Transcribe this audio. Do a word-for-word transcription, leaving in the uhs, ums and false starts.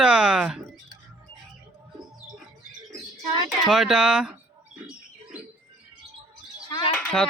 ছয়টা, সাত।